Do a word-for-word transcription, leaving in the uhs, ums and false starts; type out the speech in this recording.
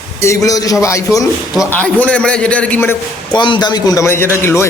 এইগুলো হচ্ছে সব আইফোন। তো আইফোনের মানে যেটা আর কি মানে কম দামি কোনটা, মানে যেটা কি লো?